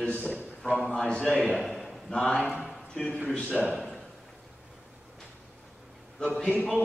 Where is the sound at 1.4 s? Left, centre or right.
Centre.